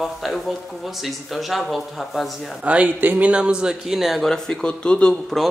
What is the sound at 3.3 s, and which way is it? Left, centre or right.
Speech, centre.